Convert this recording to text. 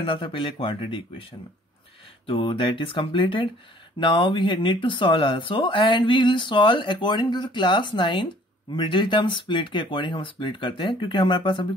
करना था पहले क्वाड्रेटिक इक्वेशन में, तो that is completed. Now we need to solve also and we will solve according to the class 9 middle term split के according हम split करते हैं, क्योंकि हमारे पास अभी।